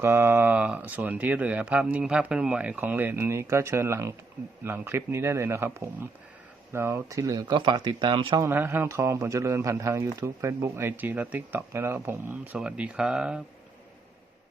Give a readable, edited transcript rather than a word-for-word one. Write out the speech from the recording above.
ก็ส่วนที่เหลือภาพนิ่งภาพเคลื่อนไหวของเหรียญอันนี้ก็เชิญหลังคลิปนี้ได้เลยนะครับผม แล้วที่เหลือก็ฝากติดตามช่องนะฮะห้างทองผลเจริญผ่านทาง YouTube Facebook IG และ TikTok นะครับผม สวัสดีครับ